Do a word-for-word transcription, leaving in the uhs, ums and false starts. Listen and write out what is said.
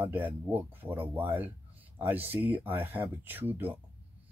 At work for a while. I see I have chewed.